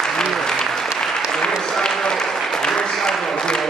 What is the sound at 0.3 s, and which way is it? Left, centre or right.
Applause, centre.